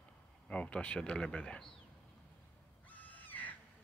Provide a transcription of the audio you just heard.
Ia uitați ce de lebede.